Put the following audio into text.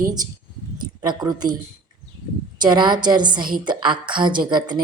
જ પ્રકૃતિ ચરાચર સહિત આખા જગતને.